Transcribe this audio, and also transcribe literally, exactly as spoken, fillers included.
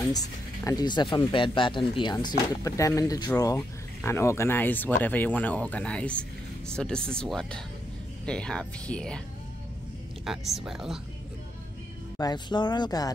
And these are from Bed Bath and Beyond, so you could put them in the drawer and organize whatever you want to organize. So this is what they have here as well. By Floral Garden.